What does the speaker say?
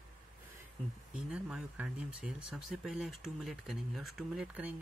Inner myocardium cell सबसे पहले stimulate करेंगे और स्टिमुलेट करेंगे।